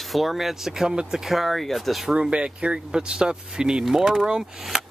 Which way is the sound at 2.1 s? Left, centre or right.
Centre.